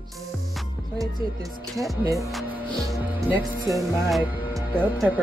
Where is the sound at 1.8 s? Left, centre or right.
Centre.